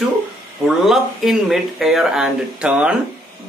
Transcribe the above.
To pull up in mid air and turn.